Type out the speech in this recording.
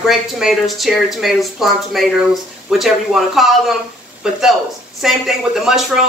Grape tomatoes, cherry tomatoes, plum tomatoes, whichever you want to call them. But those. Same thing with the mushrooms.